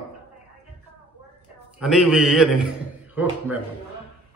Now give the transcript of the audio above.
ອັນນີ້ຫວີ ອັນນີ້ ໂອ້ ແມ່ນບໍ່?